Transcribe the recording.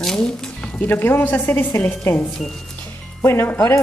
Ahí. Y lo que vamos a hacer es el stencil. Bueno, ahora